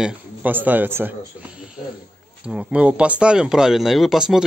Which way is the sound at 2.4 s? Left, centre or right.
Right.